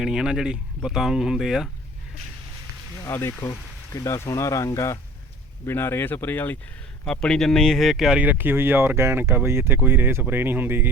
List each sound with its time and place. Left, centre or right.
0.0 s speech: centre
3.2 s speech: left
5.6 s speech: left
7.0 s speech: centre
8.2 s speech: right